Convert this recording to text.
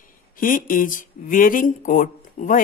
He is wearing coat, वह।